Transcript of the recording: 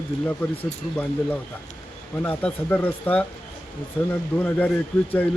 जिल्हा परिषद थ्रू बांधलेला होता, पण आता सदर रस्ता सन 2021च्या.